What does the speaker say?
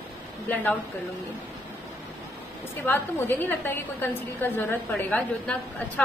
Blend out कर लूंगी। इसके बाद तो मुझे नहीं लगता है कि कोई कंसील का जरूरत पड़ेगा, जो इतना अच्छा।